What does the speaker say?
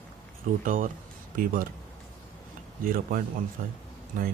Root over P bar 0.159.